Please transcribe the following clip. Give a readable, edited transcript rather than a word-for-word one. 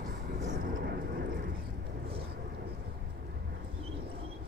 (no speech)